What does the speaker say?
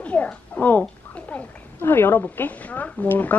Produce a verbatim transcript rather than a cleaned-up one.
어. 한번 열어볼게. 뭘까?